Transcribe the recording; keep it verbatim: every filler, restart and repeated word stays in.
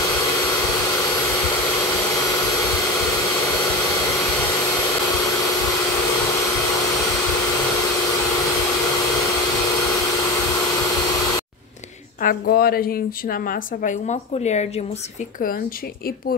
Agora, gente, na massa vai uma colher de emulsificante e por